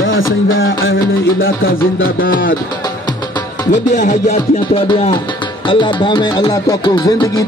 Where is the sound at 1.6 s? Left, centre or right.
Left.